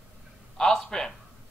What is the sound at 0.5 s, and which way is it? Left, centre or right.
Speech, centre.